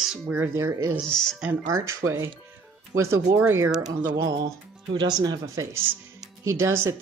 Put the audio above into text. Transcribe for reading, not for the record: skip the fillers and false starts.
Where there is an archway with a warrior on the wall who doesn't have a face. He does at